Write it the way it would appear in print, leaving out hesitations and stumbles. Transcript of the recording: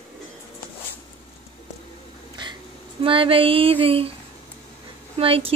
My baby, my.